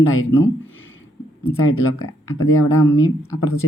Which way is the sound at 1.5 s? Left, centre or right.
Left.